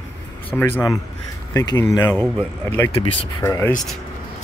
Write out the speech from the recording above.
For some reason I'm thinking no, but I'd like to be surprised.